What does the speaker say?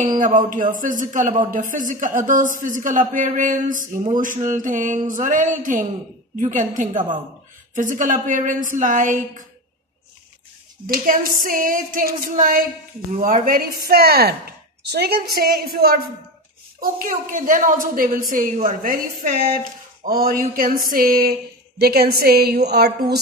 About your physical, about their physical, others' physical appearance, emotional things, or anything you can think about. Physical appearance, like they can say things like, you are very fat. So you can say if you are okay, then also they will say you are very fat, or you can say, they can say you are too